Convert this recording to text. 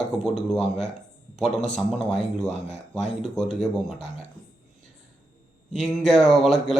வழக்கை போட்டுக்கிடுவாங்க. போட்டோன்னே சம்மனை வாங்கிக்கிடுவாங்க. வாங்கிட்டு கோர்ட்டுக்கே போக மாட்டாங்க. இங்கே வழக்கில்.